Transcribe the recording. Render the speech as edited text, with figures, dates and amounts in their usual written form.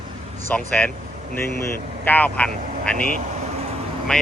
219,000 อันนี้ไม่